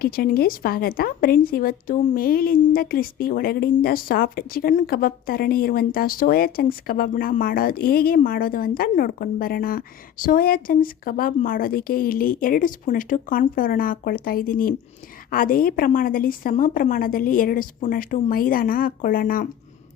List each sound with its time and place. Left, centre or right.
0.0 s speech: left